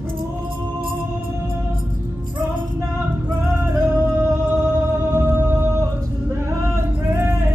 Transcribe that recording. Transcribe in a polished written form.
From the cradle to the grave.